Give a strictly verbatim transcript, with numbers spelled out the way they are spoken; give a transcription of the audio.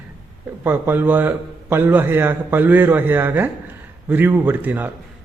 ப பல்வ பல்வகையாக பல்வேறு வகையாக விரிவுபடுத்தினார்.